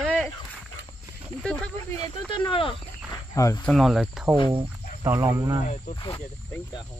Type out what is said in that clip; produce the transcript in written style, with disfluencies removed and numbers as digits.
Tôi nó là thâu tàu lòng nè.